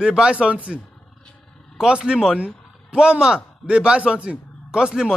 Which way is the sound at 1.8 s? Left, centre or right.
Centre.